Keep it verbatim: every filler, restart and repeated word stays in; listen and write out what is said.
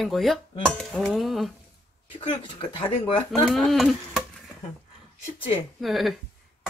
된 거예요? 응. 오. 피클 다 된 거야. 음. 쉽지? 네.